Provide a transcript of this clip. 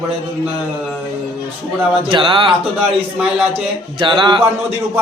তারপরে শুভরাও আছে, পাতদার ইসমাইল আছে, যারা নদীর।